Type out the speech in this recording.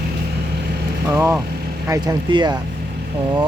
อ๋อ ให้ช่างเตี้ย อ๋อ